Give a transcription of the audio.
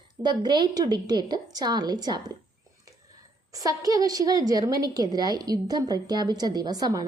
The great dictator Charlie Chaplin. സഖ്യകക്ഷികൾ ജർമ്മനിക്കെതിരായി യുദ്ധം പ്രഖ്യാപിച്ച ദിവസമാണ്.